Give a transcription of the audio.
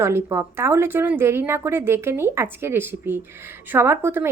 Lollipop. তাহলে চলুন দেরি না করে দেখে নিই আজকের রেসিপি। সবার প্রথমে।